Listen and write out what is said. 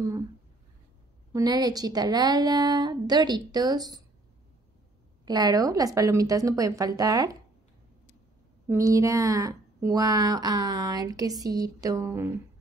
Una lechita Lala, Doritos. Claro, las palomitas no pueden faltar. Mira, wow, ah, el quesito.